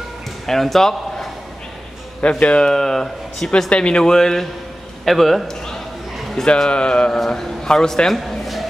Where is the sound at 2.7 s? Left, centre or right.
Centre.